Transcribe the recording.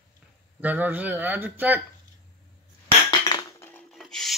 Cek.